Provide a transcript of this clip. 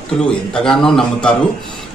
భక్తులు ఎంతగానో నమ్ముతారు.